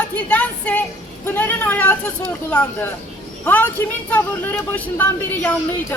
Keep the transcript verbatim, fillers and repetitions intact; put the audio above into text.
Katildense Pınar'ın hayatı sorgulandı. Hakimin tavırları başından beri yanlıydı.